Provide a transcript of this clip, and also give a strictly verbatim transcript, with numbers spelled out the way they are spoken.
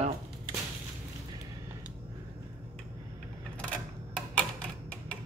Out.